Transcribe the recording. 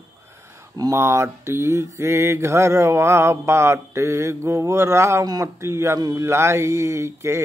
माटी के घरवा बाटे गोबरा मटिया मिलाई के।